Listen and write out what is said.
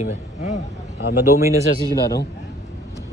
में। हाँ, मैं 2 महीने से ऐसे चला रहा हूँ।